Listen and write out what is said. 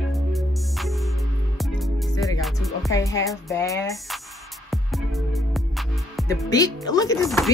Said it got two, okay, half bath. The big, look at this.